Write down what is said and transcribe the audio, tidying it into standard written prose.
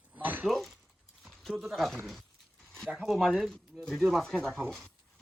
মাত্র 14 টাকা থেকে। দেখাবো মাঝে ভিডিওর মাঝখানে দেখাবো।